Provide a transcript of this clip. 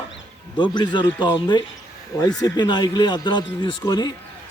దోపిడీ జరుగుతూ ఉంది. వైసీపీ నాయకులే అర్ధరాత్రి తీసుకొని.